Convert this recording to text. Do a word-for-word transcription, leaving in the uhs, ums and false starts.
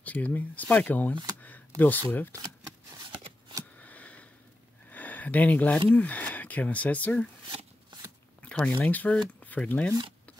Excuse me. Spike Owen, Bill Swift, Danny Gladden, Kevin Setzer, Carney Langsford, Fred Lynn,